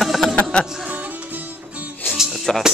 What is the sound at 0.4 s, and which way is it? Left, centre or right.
Music, left.